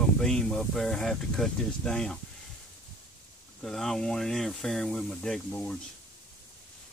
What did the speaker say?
Beam up there, I have to cut this down because I don't want it interfering with my deck boards.